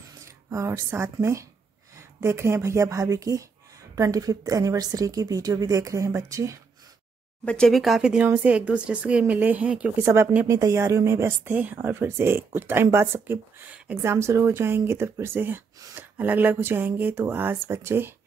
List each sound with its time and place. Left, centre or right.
0.2 s a woman's voice: right
7.4 s speech: centre
7.7 s speech: centre
8.0 s speech: centre
10.4 s speech: right